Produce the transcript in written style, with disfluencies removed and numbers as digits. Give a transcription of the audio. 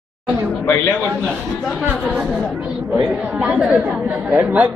पहिल्यापासून. होय? मग.